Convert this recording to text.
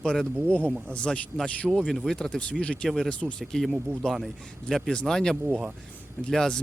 Перед Богом, на що він витратив свій життєвий ресурс, який йому був даний для пізнання Бога, для